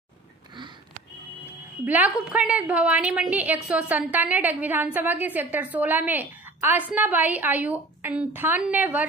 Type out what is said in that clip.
Block उपखंड भवानी मंडी 197 डग विधानसभा के sector 16 में आसनाबाई आयु 98 वर्ष।